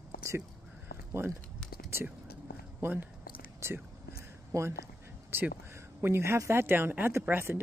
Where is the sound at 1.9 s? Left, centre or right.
Right.